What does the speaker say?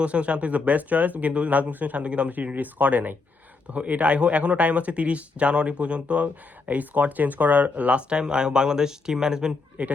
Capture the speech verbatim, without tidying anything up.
Hossain Shanto is the best choice, কিন্তু নাজমুল হোসেন শান্ত কিন্তু আমাদের টি টোয়েন্টি স্কোয়াডে নাই। তো এটা I hope এখনও টাইম আছে তিরিশ জানুয়ারি পর্যন্ত এই স্কোয়াড চেঞ্জ করার last time. I hope Bangladesh team management এটা।